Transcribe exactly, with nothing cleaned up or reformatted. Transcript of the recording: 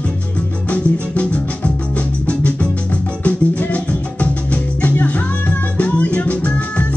Yeah, yeah. In your heart, I know you must.